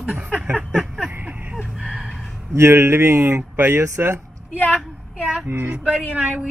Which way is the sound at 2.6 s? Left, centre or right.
Right.